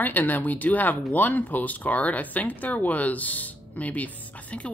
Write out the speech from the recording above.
All right, and then we do have one postcard. I think there was maybe, I think it